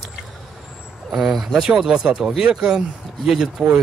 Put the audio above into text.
Начало 20 века, едет